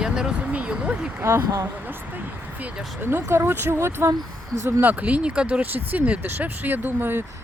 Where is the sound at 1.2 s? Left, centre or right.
Right.